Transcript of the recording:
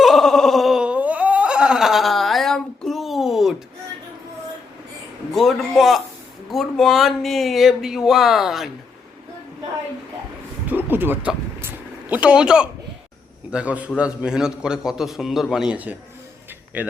I am Groot. Good morning everyone. তোর কুচু বাচ্চা, উঠো উঠো। দেখো সুরাজ মেহনত করে কত সুন্দর বানিয়েছে। এ।